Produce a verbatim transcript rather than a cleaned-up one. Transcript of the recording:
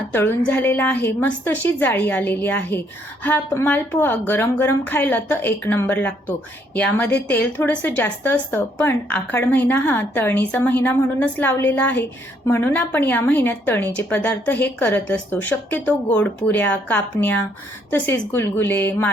तळून झालेला आहे, मस्त अशी जाळी आलेली आहे. हा मालपोहा गरम गरम खायला तर एक नंबर लागतो. यामध्ये तेल थोडंसं जास्त असतं, पण आखाड महिना हा तळणीचा महिना म्हणूनच लावलेला आहे, म्हणून आपण या महिन्यात तळणीचे पदार्थ हे करत असतो. शक्यतो गोड पुऱ्या, कापण्या, तसेच गुलगुले.